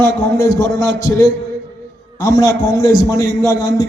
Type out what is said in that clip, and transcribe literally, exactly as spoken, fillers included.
কংগ্রেস ঘরানার ছেলে, আমরা কংগ্রেস মানে ইন্দিরা গান্ধী।